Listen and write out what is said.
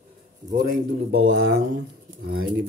Goreng dulu bawang. Nah, ini.